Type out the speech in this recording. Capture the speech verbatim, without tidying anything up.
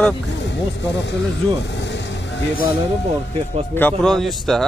Мост коробка lar zo'r. Gebalari bor, техпаспорт. Kapron yuzta.